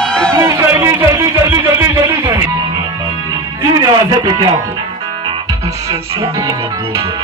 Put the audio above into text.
DJ, DJ, DJ, DJ, DJ, DJ. Hii ni wazee peke yako.